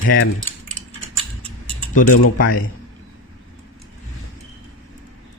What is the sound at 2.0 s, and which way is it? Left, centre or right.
Speech, left.